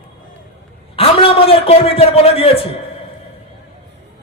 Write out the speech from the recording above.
আমরা আমাদের কর্মীদের বলে দিয়েছি।